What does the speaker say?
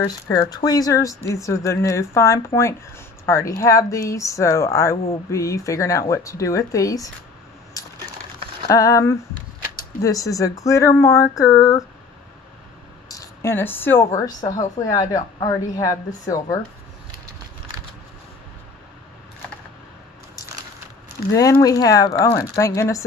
Here's a pair of tweezers. These are the new Finepoint. I already have these, so I will be figuring out what to do with these. This is a glitter marker and a silver, so hopefully I don't already have the silver. Then we have, oh, and thank goodness